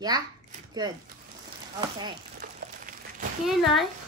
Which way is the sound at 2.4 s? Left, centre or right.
Right.